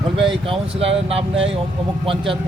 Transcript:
বলবে এই কাউন্সিলরের নাম নেই, অমুক পঞ্চায়েত।